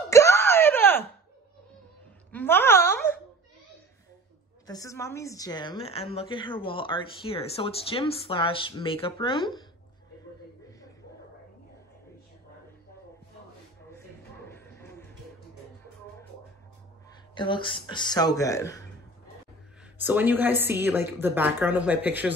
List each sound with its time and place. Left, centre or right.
0.1 s wail: centre
2.3 s a sound: centre
4.6 s a woman's voice: centre
14.5 s a sound: centre
17.4 s a woman's voice: centre
20.0 s a woman's voice: centre